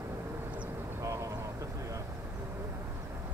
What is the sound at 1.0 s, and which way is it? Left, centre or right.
Vehicle, right.